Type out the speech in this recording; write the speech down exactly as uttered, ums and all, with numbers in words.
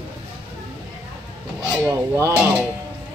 Wow, wow, wow.